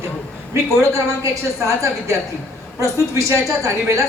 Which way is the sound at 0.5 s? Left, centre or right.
Right.